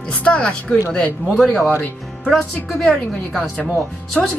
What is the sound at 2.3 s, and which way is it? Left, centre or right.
Speech, centre.